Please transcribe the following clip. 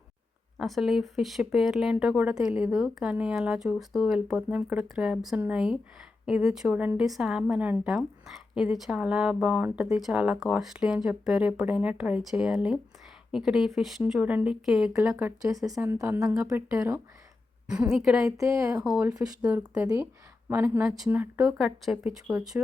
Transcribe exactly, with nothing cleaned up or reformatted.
అసలు ఈ ఫిష్ పేర్లు ఏంటో కూడా తెలీదు, కానీ అలా చూస్తూ వెళ్ళిపోతున్నాం. ఇక్కడ క్రాబ్స్ ఉన్నాయి. ఇది చూడండి, సామన్ అంట. ఇది చాలా బాగుంటుంది, చాలా కాస్ట్లీ అని చెప్పారు. ఎప్పుడైనా ట్రై చేయాలి. ఇక్కడ ఈ ఫిష్ని చూడండి, కేక్లా కట్ చేసేసి ఎంత అందంగా పెట్టారో. ఇక్కడైతే హోల్ ఫిష్ దొరుకుతుంది, మనకు నచ్చినట్టు కట్ చేయించుకోవచ్చు.